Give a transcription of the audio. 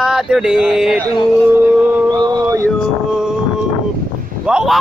Birthday to you. Wow.